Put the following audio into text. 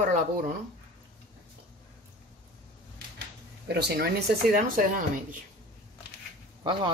Por el apuro, ¿no? Pero si no hay necesidad, no se dejan a media. Vamos.